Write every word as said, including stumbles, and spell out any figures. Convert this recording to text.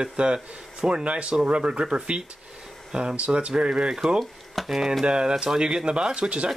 With uh, four nice little rubber gripper feet. Um, so that's very, very cool. And uh, that's all you get in the box, which is actually